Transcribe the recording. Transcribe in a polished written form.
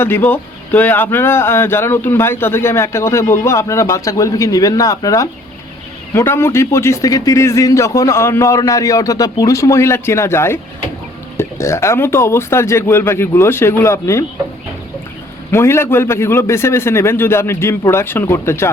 দিব। তো আপনারা যারা নতুন ভাই তাদেরকে আমি একটা কথাই বলবো, আপনারা বাচ্চা কোয়েল পাখি নেবেন না। আপনারা মোটামুটি 25 থেকে 30 দিন যখন নর নারী অর্থাৎ পুরুষ মহিলা চেনা যায় এমন তো অবস্থার যে কোয়েল পাখিগুলো, সেগুলো আপনি মহিলা কোয়েল পাখিগুলো বেছে বেছে নেবেন যদি আপনি ডিম প্রোডাকশন করতে চান।